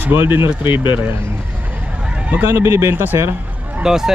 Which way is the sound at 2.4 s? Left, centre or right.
Right.